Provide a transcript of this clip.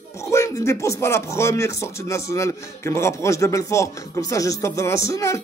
Pourquoi il ne dépose pas la première sortie de nationale qui me rapproche de Belfort? Comme ça, je stoppe dans la nationale.